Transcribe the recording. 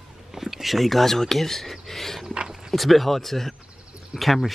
Show you guys what it gives. It's a bit hard to camera.